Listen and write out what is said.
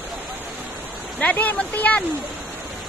Daddy, Muntian.